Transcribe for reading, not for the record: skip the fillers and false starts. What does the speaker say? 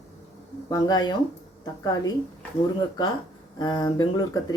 வெங்காயம், தக்காளி, முருங்கைக்காய், பெங்களூர் கத்திரி.